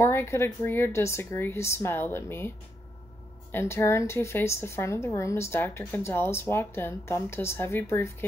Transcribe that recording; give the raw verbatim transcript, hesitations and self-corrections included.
Before I could agree or disagree, he smiled at me and turned to face the front of the room as Doctor Gonzalez walked in, thumped his heavy briefcase.